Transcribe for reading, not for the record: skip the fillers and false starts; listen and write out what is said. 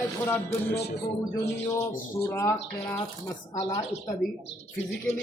করার জন্য প্রয়োজনীয় সূরা, কেরাত, মাসআলা ইত্যাদি ফিজিক্যালি।